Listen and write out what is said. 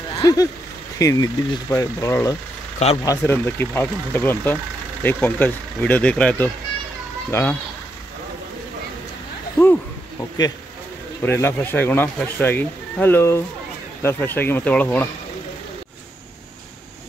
ನಿದ್ದೆ ಬರೋಳ. ಕಾರ್ ಭಾಳ ಸರಿ ಅಂತಕ್ಕಿ, ಭಾಳ ಕಂಫರ್ಟೇಬಲ್ ಅಂತ. ಏಕ್ ಪಂಕಜ್ ವಿಡಿಯೋ ದೇಖ ಆಯಿತು. ಓಕೆ, ಅವರೆಲ್ಲ ಫ್ರೆಶ್ ಆಗೋಣ. ಫ್ರೆಶ್ ಆಗಿ, ಹಲೋ, ಎಲ್ಲ ಫ್ರೆಶ್ ಆಗಿ ಮತ್ತೆ ಒಳಗೆ ಹೋಗೋಣ.